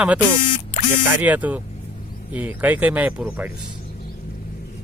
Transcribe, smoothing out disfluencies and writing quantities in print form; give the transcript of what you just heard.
હતું, જે કાર્ય હતું, એ કઈ કઈ મેં પૂરું પાડ્યું.